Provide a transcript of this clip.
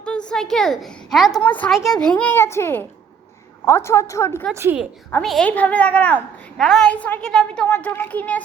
নতুন সাইকেল? হ্যাঁ, তোমার সাইকেল ভেঙে গেছে। আচ্ছা আচ্ছা, ঠিক আছে, আমি এইভাবে লাগালাম। না না, এই সাইকেল আমি তোমার জন্য কিনে।